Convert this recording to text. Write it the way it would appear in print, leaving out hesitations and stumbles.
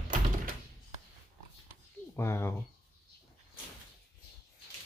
Wow.